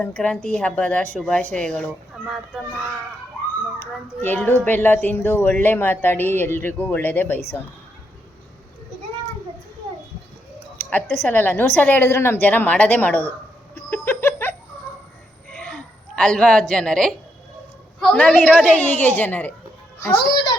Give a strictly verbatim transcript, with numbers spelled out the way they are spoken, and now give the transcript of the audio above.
ಸಂಕ್ರಾಂತಿ ಹಬ್ಬದ ಶುಭಾಶಯಗಳು. ಮತ್ತಮ್ಮ ಸಂಕ್ರಾಂತಿ. ಎಳ್ಳು ಬೆಲ್ಲ ತಿಂದು ಒಳ್ಳೆ ಮಾತಾಡಿ, ಎಲ್ರಿಗೂ ಒಳ್ಳೆಯದೇ ಬಯಸೋಣ. ಹತ್ತು ಸಲ ಅಲ್ಲ, ನೂರು ಸಲ ಹೇಳಿದ್ರು ನಮ್ಮ ಜನ ಮಾಡೋದೇ ಮಾಡೋದು ಅಲ್ವಾ ಜನರೇ? ನಾವಿರೋದೇ ಹೀಗೆ ಜನರೇ. ಅಷ್ಟೇ.